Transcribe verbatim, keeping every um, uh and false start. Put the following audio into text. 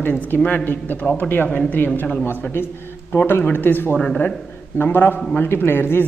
In schematic, the property of N three M channel MOSFET is total width is four hundred, number of multipliers is.